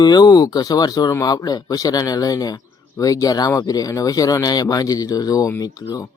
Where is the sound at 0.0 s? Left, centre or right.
Left.